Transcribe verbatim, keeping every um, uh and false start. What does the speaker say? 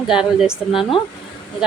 గారెలు చేస్తున్నాను.